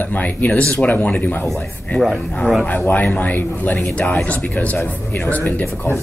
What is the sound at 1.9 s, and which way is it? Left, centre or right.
Speech, left.